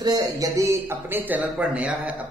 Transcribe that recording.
यदि अपने चैनल पर नया है,